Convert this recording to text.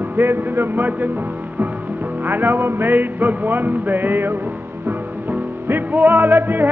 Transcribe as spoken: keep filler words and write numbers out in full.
Said to the merchant, I never made but one bail. Before I let you.